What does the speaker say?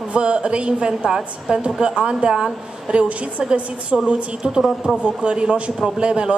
Vă reinventați, pentru că an de an reușiți să găsiți soluții tuturor provocărilor și problemelor.